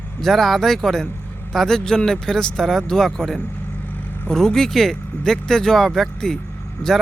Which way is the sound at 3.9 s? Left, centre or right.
Left.